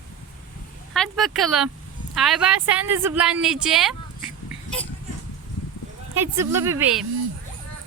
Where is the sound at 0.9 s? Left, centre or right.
Centre.